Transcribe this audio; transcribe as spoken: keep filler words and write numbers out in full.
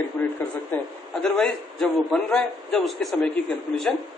Calculate कर सकते हैं। अदरवाइज जब वो बन रहा है जब उसके समय की कैलकुलेशन।